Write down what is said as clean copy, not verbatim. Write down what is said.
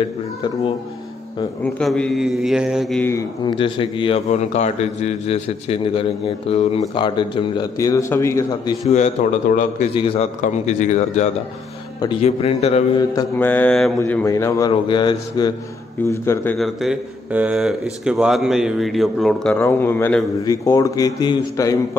Printer वो उनका भी यह है कि जैसे कि अपन कार्ट्रिज जैसे चेंज करेंगे तो उनमें कार्ट्रिज जम जाती है, तो सभी के साथ इशू है, थोड़ा थोड़ा, किसी के साथ कम किसी के साथ ज़्यादा। बट ये प्रिंटर अभी तक मुझे महीना भर हो गया है इसके यूज़ करते करते। इसके बाद मैं ये वीडियो अपलोड कर रहा हूँ। मैंने रिकॉर्ड की थी उस टाइम।